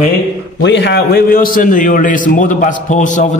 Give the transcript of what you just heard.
We will send you this Modbus Poll software.